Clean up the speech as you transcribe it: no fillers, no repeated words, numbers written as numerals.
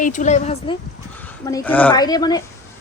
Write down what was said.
এই চুলায় ভাজলে মানে এখানে বাইরে মানে।